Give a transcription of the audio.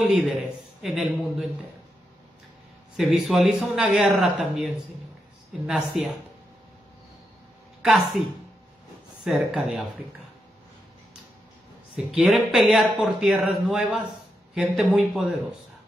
Líderes en el mundo entero. Se visualiza una guerra también, señores, en Asia, casi cerca de África. Se quieren pelear por tierras nuevas, gente muy poderosa.